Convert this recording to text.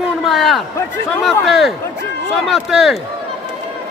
Maiara. Só manter. Só manter.